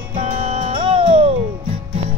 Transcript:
Ta. Oh!